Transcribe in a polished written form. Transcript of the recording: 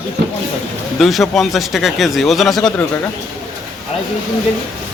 250 টাকা কেজি। ওজন আছে কত কাকা? 2.5 KG, 3 KG.